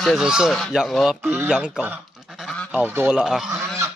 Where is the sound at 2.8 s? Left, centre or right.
Right.